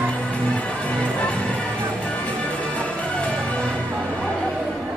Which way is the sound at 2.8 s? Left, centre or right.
Centre.